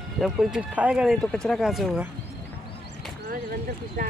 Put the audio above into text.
जब कोई कुछ खाएगा नहीं तो कचरा कहाँ से होगा? हाँ, जब अंदर कुछ।